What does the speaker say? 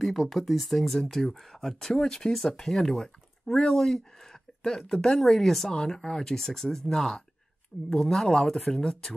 People put these things into a 2-inch piece of Panduit. Really? The bend radius on RG6 will not allow it to fit in a 2